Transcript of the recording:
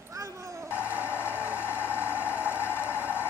¡Vamos!